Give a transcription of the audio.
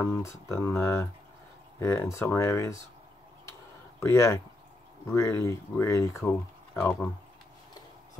Than yeah, in some areas. But yeah, really, really cool album.